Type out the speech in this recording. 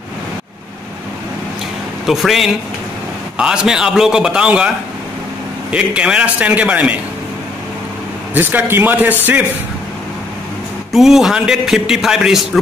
तो फ्रेंड, आज मैं आप लोगों को बताऊंगा एक कैमरा स्टैंड के बारे में जिसका कीमत है सिर्फ 255।